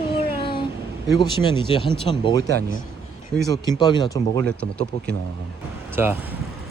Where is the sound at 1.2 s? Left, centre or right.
Centre.